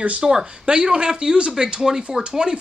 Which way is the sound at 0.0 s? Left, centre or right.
Right.